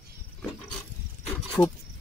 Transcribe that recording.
खूप.